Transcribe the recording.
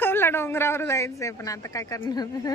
डोंगरावर जायचंय, पण आता काय करणार.